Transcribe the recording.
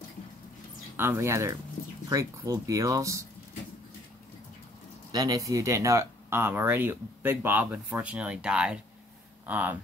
But yeah, they're pretty cool beetles. Then if you didn't know already, Big Bob unfortunately died.